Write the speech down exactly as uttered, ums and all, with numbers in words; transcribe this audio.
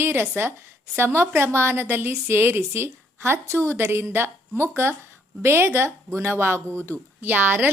ರಸ ಸಮ ಪ್ರಮಾಣದಲ್ಲಿ ಸೇರಿಸಿ ಹಚ್ಚುವುದರಿಂದ ಮುಖ ಬೇಗ ಗುಣವಾಗುವುದು. ಯಾರ.